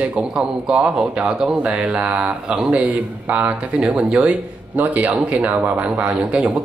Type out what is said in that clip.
Cũng không có hỗ trợ cái vấn đề là ẩn đi ba cái phía nữa bên dưới, nó chỉ ẩn khi nào mà bạn vào những cái dùng.